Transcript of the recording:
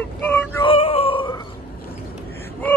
Fuck off!